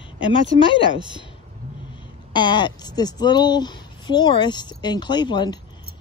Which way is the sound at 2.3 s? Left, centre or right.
Centre.